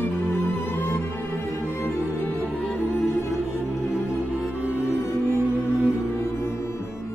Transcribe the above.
(no speech)